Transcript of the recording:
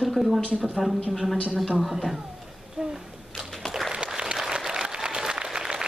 Tylko i wyłącznie pod warunkiem, że macie na to ochotę.